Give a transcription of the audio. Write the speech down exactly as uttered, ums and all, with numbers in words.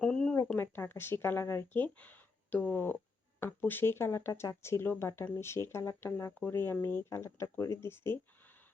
অন্যরকম একটা আকাশি কালার আর কি। তো আপু সেই কালারটা চাচ্ছিল, বাট আমি সেই কালারটা না করে আমি এই কালারটা করে দিছি।